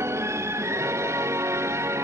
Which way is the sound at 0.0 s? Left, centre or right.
Right.